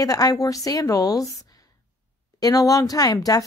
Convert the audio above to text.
That I wore sandals in a long time.